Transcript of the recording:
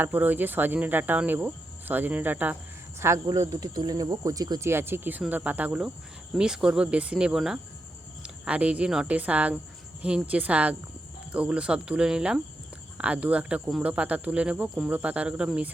তারপর ওই যে সজনে ডাঁটাও নেব, সজনে ডাঁটা শাকগুলো দুটি তুলে নেব, কচি কচি আছে, কি সুন্দর পাতাগুলো, মিস করব, বেশি নেব না। আর এই যে নটে শাক, হিঞ্চে শাক, ওগুলো সব তুলে নিলাম। আর দু একটা কুমড়ো পাতা তুলে নেব, কুমড়ো পাতাগুলো মিস।